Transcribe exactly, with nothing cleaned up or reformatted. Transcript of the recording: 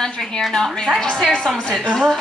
Here, not really. Did I just hear someone say, ugh?